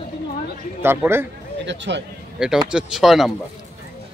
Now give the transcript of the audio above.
তারপরে এটা 6। এটা হচ্ছে 6 নাম্বার।